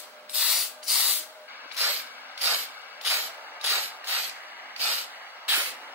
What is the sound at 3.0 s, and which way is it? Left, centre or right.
Vehicle, right.